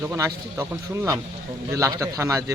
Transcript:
যখন আসছি তখন শুনলাম যে লাশটা থানায় যে।